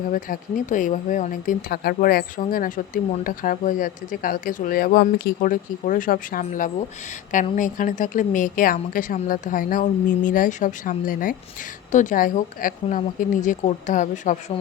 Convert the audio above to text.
এভাবে থাকিনি। তো এইভাবে অনেক দিন থাকার পর একসঙ্গে না সত্যি মনটা খারাপ হয়ে যাচ্ছে যে কালকে চলে যাব, আমি কী করে সব সামলাবো। কেননা এখানে থাকলে মেয়েকে আমাকে সামলাতে হয় না, ওর মিমিরাই সব সামলে নেয়। তো যাই হোক, এখন আমাকে নিজে করতে হবে সব সময়।